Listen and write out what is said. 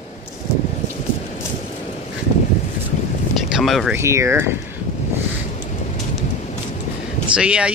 Can come over here. So yeah,